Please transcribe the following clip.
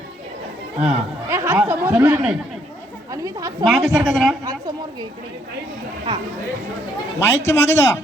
हा. ए, हात समोर घ्या. सर्व इकडे. अन्वित, हात समोर. मागे सरका जरा. हात समोर घे इकडे. हा. माईकच्या मागे जा.